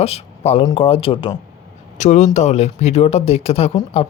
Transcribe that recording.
পালন করার জন্য। চলুন তাহলে ভিডিওটা দেখতে থাকুন।